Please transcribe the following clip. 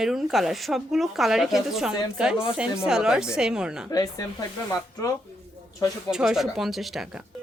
Maroon colour, সবগুলো কালারই কিন্তু চমৎকার। সেম সালোয়ার, সেম ওড়না। প্রাইস সেম থাকবে মাত্র 650 টাকা। 650 টাকা।